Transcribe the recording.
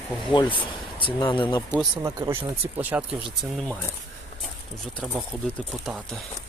Гольф, ціна не написана. Коротше, на цій площадці вже цін немає. Тут вже треба ходити питати.